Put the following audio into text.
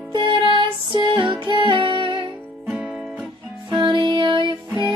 That I still care. Funny how you feel.